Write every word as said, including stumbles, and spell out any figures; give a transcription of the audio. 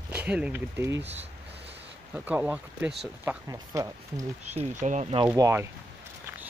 Killing with these. I've got like a blister at the back of my foot from these shoes. I don't know why.